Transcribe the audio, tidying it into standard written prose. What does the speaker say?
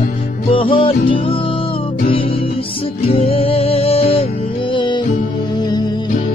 Bohu bisike.